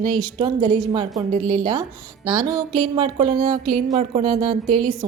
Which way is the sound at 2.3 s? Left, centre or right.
Centre.